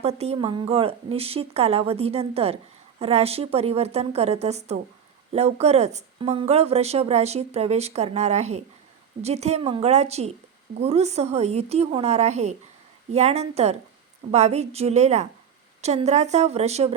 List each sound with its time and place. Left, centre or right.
0.0 s speech: right